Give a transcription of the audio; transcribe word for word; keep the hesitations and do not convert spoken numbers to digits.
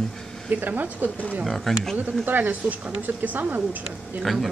Виктор, а можете секунду перебьем? Да, конечно. А вот эта натуральная сушка, она все-таки самая лучшая? Или Конечно.